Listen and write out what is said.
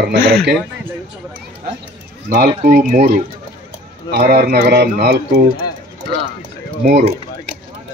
ನಗರಕ್ಕೆ 4-3, RR ನಗರ 4-3.